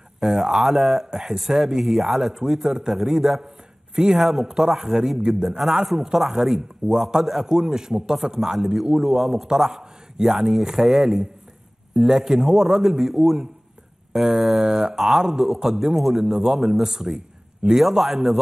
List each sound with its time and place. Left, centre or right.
0.2 s a man's voice: centre